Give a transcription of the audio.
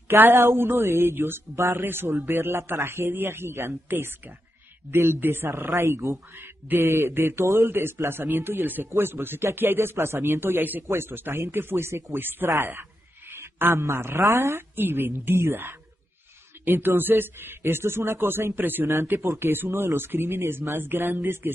Cada uno de ellos va a resolver la tragedia gigantesca del desarraigo, de todo el desplazamiento y el secuestro. Porque es que aquí hay desplazamiento y hay secuestro. Esta gente fue secuestrada, amarrada y vendida. Entonces, esto es una cosa impresionante porque es uno de los crímenes más grandes que